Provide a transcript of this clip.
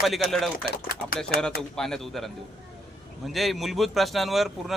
पालिका लढवत आहेत. आपल्या शहराचं पाण्याचं उदाहरण देऊ, म्हणजे मूलभूत प्रश्नांवर पूर्ण.